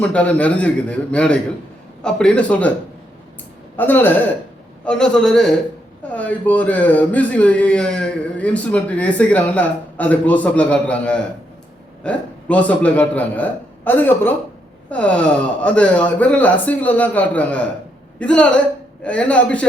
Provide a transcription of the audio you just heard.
இன்ஸ்ட்ருமெண்ட்டால் நிறைஞ்சிருக்குது மேடைகள் அப்படின்னு சொல்கிறார். அதனால் அவர் என்ன சொல்கிறாரு, இப்போ ஒரு மியூசிக் இன்ஸ்ட்ருமெண்ட் இசைக்கிறாங்கன்னா அதை க்ளோஸ்அப்பில் காட்டுறாங்க, க்ளோஸ்அப்பில் காட்டுறாங்க. அதுக்கப்புறம் அந்த விரல் அசைவுகளெல்லாம் காட்டுறாங்க. இதனால என்ன அபிஷேகம்?